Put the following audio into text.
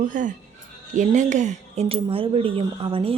என்னங்க என்று மறுபடியும் அவனே.